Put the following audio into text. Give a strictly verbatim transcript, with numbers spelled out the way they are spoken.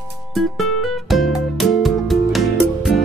(no speech)